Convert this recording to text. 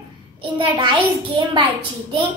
In the dice game by cheating.